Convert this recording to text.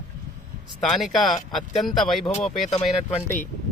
స్థానిక అత్యంత వైభవోపేతమైనటువంటి